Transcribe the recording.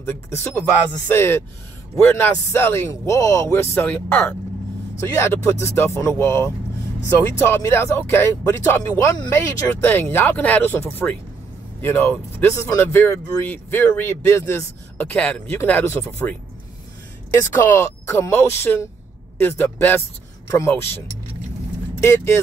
The supervisor said, we're not selling wall, we're selling art. So you had to put the stuff on the wall. So he taught me that. I was like, okay. But he taught me one major thing. Y'all can have this one for free. You know, this is from the Vera Business Academy. You can have this one for free. It's called Commotion is the Best Promotion. It is.